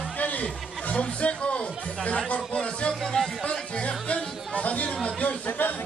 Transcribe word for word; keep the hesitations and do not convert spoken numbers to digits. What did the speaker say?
Consejo de la Corporación Municipal.